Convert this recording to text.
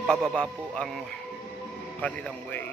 Pababa po ang kanilang way.